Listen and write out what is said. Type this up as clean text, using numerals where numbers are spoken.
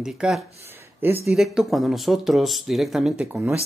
Indicar. Es directo cuando nosotros directamente con nuestra